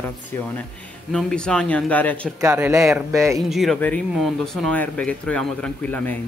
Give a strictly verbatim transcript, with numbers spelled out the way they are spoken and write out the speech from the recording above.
Razione. Non bisogna andare a cercare le erbe in giro per il mondo, sono erbe che troviamo tranquillamente.